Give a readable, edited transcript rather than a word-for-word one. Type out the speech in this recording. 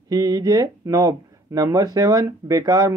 He is a knob. Number 7 Bekar।